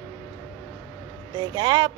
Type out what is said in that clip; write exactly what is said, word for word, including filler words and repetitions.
They got